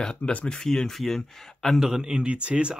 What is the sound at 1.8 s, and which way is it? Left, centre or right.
Speech, centre.